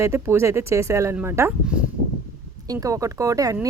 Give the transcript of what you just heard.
అయితే పూజ అయితే చేసేయాలన్నమాట. ఇంకా ఒకటికొకటి అన్నీ.